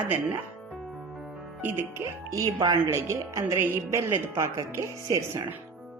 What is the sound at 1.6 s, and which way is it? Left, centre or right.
Speech, right.